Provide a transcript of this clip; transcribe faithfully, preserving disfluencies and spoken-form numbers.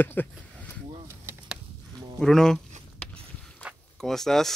Bruno, ¿cómo estás?